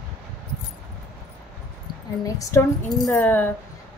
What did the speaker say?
And next one இந்த.